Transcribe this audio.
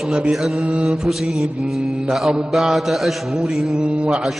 بأنفسهن 4 أشهر.